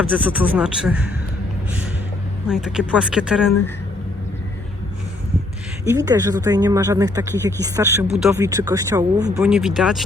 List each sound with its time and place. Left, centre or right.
0.0 s speech: centre
2.5 s speech: centre
5.8 s speech: centre
9.4 s speech: centre